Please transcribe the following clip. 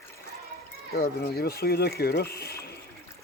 Gördüğünüz gibi suyu döküyoruz.